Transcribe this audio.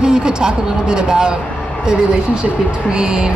Maybe you could talk a little bit about the relationship between